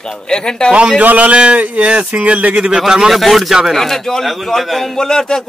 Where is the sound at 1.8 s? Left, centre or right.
Right.